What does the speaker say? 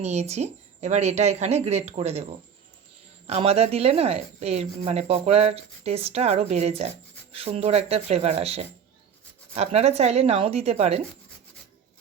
নিয়েছি। এবার এটা এখানে গ্রেট করে দেব। আমাদা দিলে না এর মানে পকোড়ার টেস্টটা আরও বেড়ে যায়, সুন্দর একটা ফ্লেভার আসে। আপনারা চাইলে নাও দিতে পারেন।